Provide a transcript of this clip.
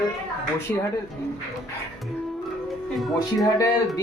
বসিরহাটের।